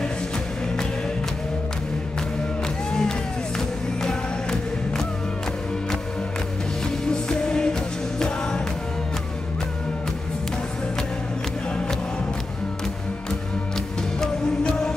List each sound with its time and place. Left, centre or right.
2.9 s music: centre
7.2 s music: centre
14.7 s music: centre